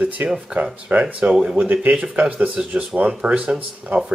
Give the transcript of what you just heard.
The Two of Cups, right? So with the Page of Cups, this is just one person.